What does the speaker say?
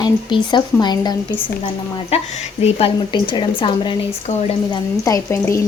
And piece of mind అనిపిస్తుంది అన్నమాట. దీపాలు ముట్టించడం, సాంబ్రాణి వేసుకోవడం ఇదంతా అయిపోయింది.